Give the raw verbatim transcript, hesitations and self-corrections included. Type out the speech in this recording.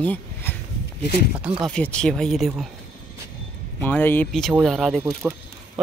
है, लेकिन पतंग काफ़ी अच्छी है भाई। ये देखो वहाँ ये पीछे हो जा रहा है, देखो उसको।